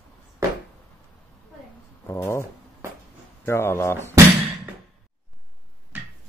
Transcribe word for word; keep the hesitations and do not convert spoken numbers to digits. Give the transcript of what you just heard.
Oo. Ja alas.